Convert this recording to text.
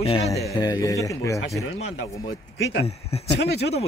보셔야 돼. 용접기 뭐 사실 얼마 한다고 뭐 그러니까 처음에 저도 뭐.